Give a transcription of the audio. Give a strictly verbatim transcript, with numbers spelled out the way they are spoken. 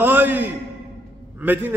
Ay Medine.